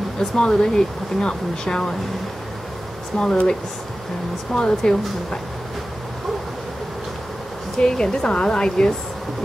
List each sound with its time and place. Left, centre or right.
0.4 s speech: centre
3.2 s speech: centre
4.6 s speech: centre
7.7 s speech: centre